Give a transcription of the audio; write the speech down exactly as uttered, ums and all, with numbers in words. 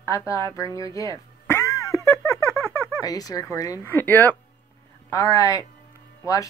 I thought I'd bring you a gift. Are you still recording? Yep. Alright. Watch.